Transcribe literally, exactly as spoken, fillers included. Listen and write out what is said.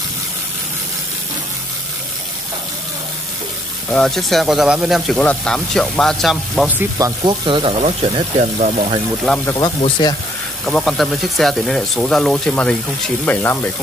À, chiếc xe có giá bán bên em chỉ có là tám triệu ba trăm, bao ship toàn quốc cho tất cả các bác chuyển hết tiền và bảo hành một năm cho các bác mua xe. Các bác quan tâm đến chiếc xe thì liên hệ số Zalo trên màn hình không chín bảy năm bảy không.